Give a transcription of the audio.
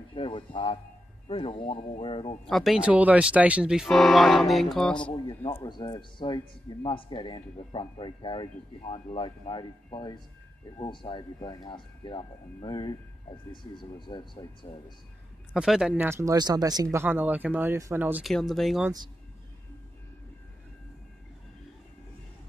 Sherwood Park through to Warrnambool, where it'll I've been to all those stations before riding on the N-Class. Warrnambool, you've not reserved seats. You must go down to the front three carriages behind the locomotive, please. It will save you being asked to get up and move, as this is a reserved seat service. I've heard that announcement loads of times about sitting behind the locomotive when I was a kid on the V-Lines.